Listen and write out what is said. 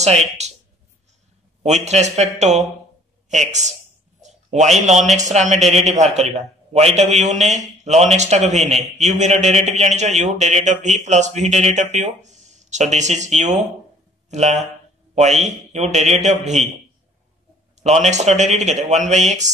Side with respect to x, y ln x ର ଆମେ derivative ବାହାର କରିବା। Y ଟାକୁ u ନେ, ln x ଟାକୁ v ନେ। U v ର ଡେରିଭେଟିଭ ଜାଣିଛ, u derivative of v plus v derivative of u. So this is u ହେଲା y, u derivative of v, ln x ର ଡେରିଭେଟିଭ କେତେ? 1 by x.